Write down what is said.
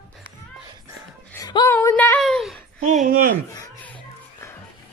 Oh, nem! Ó, nem!